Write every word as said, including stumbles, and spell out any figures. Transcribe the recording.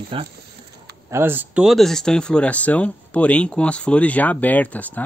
Tá? Elas todas estão em floração, porém com as flores já abertas, tá?